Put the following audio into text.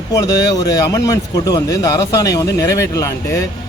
இப்பொழுது ஒரு அமெண்ட்மெண்ட்ஸ் கொண்டு வந்து இந்த அரசாணையை வந்து நிறைவேற்றலான்ட்டு.